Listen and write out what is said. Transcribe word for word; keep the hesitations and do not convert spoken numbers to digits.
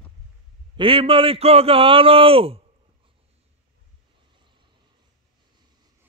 Ima li koga, alo?